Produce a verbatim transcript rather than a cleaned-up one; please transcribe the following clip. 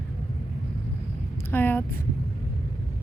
Hayat.